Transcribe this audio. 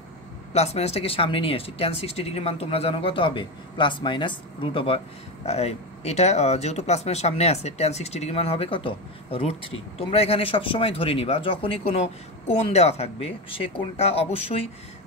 Plus মাইনাসটাকে সামনে নিয়ে আসছি। ট্যান 60 ডিগ্রি মান তোমরা জানো কত হবে? Plus minus root over, এটা যেহেতু প্লাস মাইনাস সামনে আছে, ট্যান 60 ডিগ্রি মান হবে কত? √3। তোমরা এখানে সবসময় ধরে নিবা, যখনই কোনো কোণ দেওয়া থাকবে সে কোণটা অবশ্যই